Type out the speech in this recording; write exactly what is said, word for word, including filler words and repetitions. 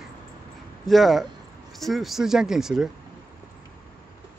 じゃあ、普通、普通じゃんけんする？